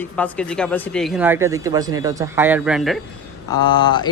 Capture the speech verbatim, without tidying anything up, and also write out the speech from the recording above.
পাঁচ KG capacity. এখানে আরেকটা দেখতে পাচ্ছেন, এটা হচ্ছে হায়ার ব্র্যান্ডের।